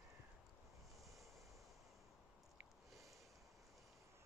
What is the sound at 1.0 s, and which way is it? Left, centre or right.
Vehicle, centre.